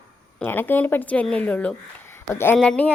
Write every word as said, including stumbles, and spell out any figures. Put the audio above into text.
ഞാനൊക്കെ ഇങ്ങനെ പഠിച്ച് വരുന്നല്ലേ ഉള്ളൂ. ഓക്കെ, എന്നിട്ട്.